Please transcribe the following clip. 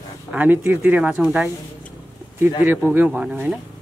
हामी तिरतिरेमा छौँ दाइ, तिरतिरे पुग्यौँ भन्यो होइन।